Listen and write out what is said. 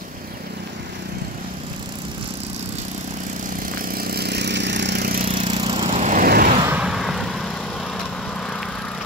(no speech)